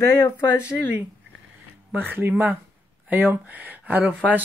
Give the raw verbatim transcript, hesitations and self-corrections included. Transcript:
יפה שלי, מחלימה. היום הרופאה.